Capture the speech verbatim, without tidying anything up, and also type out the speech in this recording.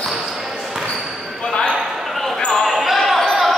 过来。